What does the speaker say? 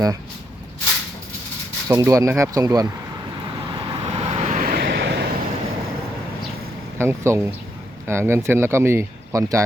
นะ ส่งด่วนนะครับส่งด่วน ทั้งส่ง เงินเซ็นแล้วก็มีผ่อนจ่าย